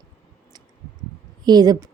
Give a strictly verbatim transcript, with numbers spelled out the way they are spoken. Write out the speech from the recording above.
இது.